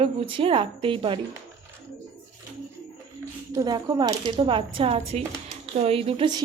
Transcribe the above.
গুছিয়ে রাখতেই পারি। তো দেখো বাড়িতে তো বাচ্চা আছেই, তো এই দুটো।